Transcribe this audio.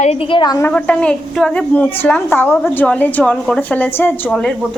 আর এদিকে রান্নাঘরটা আমি একটু আগে মুছলাম, তাও আবার জলে জল করে ফেলেছে, জলের বোতল।